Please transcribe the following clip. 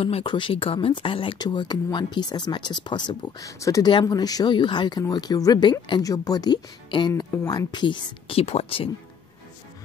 On my crochet garments, I like to work in one piece as much as possible. So today I'm going to show you how you can work your ribbing and your body in one piece. Keep watching.